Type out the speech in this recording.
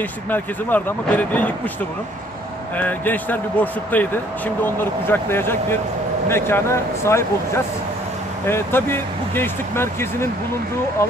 Gençlik merkezi vardı ama belediye yıkmıştı bunu. Gençler bir boşluktaydı. Şimdi onları kucaklayacak bir mekana sahip olacağız. Tabii bu gençlik merkezinin bulunduğu alan.